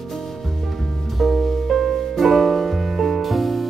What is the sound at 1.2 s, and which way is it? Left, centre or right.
Music, centre.